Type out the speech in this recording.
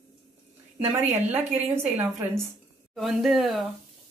இந்த மாதிரி எல்லா கீரையும் செய்யலாம் ஃப்ரெண்ட்ஸ். இப்போ வந்து